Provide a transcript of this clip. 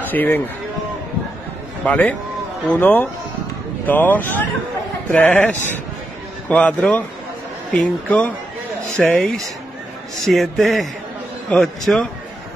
Sí, venga. ¿Vale? 1, 2, 3, 4, 5, 6, 7, 8.